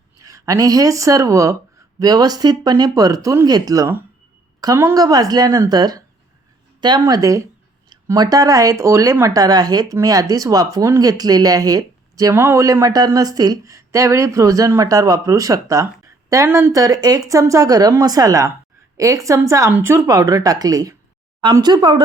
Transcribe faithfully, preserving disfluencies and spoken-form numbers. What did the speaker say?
आणि हे सर्व व्यवस्थितपणे परतून घेतलं. खमंग भाजल्यानंतर त्यामध्ये मटार आहेत, ओले मटार आहेत, मी आधीच वाफवून घेतलेले आहेत. जेव्हा ओले मटार नसतील त्यावेळी फ्रोझन मटार वापरू शकता. त्यानंतर एक चमचा गरम मसाला, एक चमचा आमचूर पावडर टाकली. आमचूर पावडर.